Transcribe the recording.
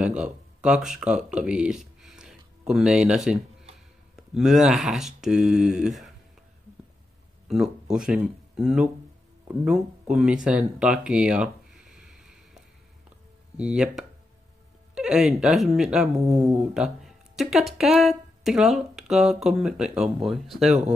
2/5, kun meinasin myöhästyy nukkumisen takia. Jep. Ei tässä mitään muuta. Tykätkää, tilatkaa, kommentoikaa, moi. Se on.